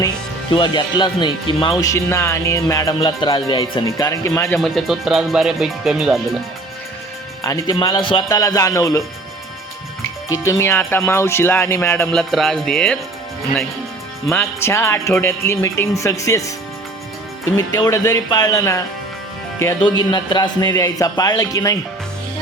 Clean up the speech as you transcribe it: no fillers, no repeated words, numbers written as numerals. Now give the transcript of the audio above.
नाही किंवा घेतलाच नाही की मावशींना आणि मॅडमला त्रास द्यायचा नाही, कारण की माझ्या मते तो त्रास बऱ्यापैकी कमी झालेला आणि ते मला स्वतःला जाणवलं की तुम्ही आता मावशीला आणि मॅडमला त्रास देत नाही. मागच्या आठवड्यातली मीटिंग सक्सेस. तुम्ही तेवढं जरी पाळलं ना, त्या दोघींना त्रास नाही द्यायचा, पाळलं की नाही?